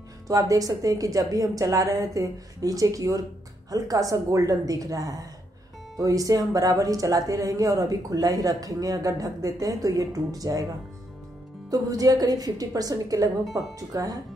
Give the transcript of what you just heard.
तो आप देख सकते हैं कि जब भी हम चला रहे थे नीचे की ओर हल्का सा गोल्डन दिख रहा है। तो इसे हम बराबर ही चलाते रहेंगे और अभी खुला ही रखेंगे, अगर ढक देते हैं तो ये टूट जाएगा। तो भुजिया करीब 50% के लगभग पक चुका है।